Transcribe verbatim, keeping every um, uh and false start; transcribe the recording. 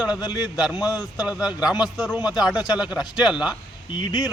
ಸ್ಥಳದಲ್ಲಿ ಧರ್ಮಸ್ಥಳದ ಗ್ರಾಮಸ್ಥರು ಮತ್ತು ಆಟೋ ಚಾಲಕರು ಅಷ್ಟೇ ಅಲ್ಲ, ಇಡೀ.